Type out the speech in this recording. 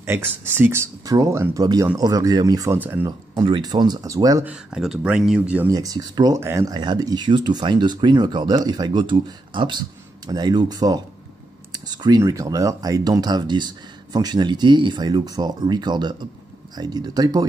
X6 Pro and probably on other Xiaomi phones and Android phones as well. I got a brand new Xiaomi X6 Pro and I had issues to find the screen recorder. If I go to apps and I look for screen recorder, I don't have this functionality. If I look for recorder, I did a typo.